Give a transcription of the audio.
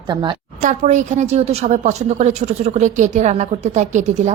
না। তারপরে এখানে যেহেতু সবাই পছন্দ করে ছোট ছোট করে কেটে রান্না করতে, তাই কেটে দিলাম।